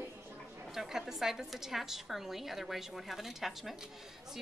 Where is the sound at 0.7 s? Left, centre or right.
Centre.